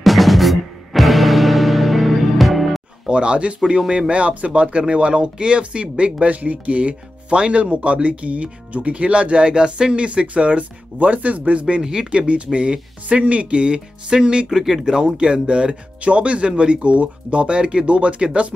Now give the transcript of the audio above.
और आज इस वीडियो में मैं आपसे बात करने वाला हूं KFC big bash league के फाइनल मुकाबले की, जो कि खेला जाएगा Sydney Sixers versus Brisbane Heat के बीच में सिडनी के Sydney cricket ground के अंदर 24 जनवरी को दोपहर के 2:10।